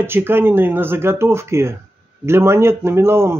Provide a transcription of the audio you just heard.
Отчеканенные на заготовки для монет номиналом